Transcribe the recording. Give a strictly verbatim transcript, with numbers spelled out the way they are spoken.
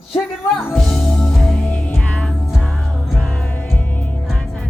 ชื่อกันว่า พยายามเท่าไร แต่เธอ